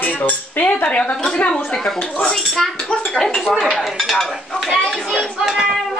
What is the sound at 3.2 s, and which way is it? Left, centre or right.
A woman's voice, centre.